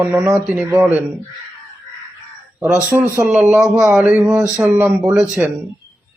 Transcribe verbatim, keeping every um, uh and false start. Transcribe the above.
বর্ণনা, তিনি বলেন, রাসূল সাল্লাল্লাহু আলাইহি ওয়াসাল্লাম বলেছেন।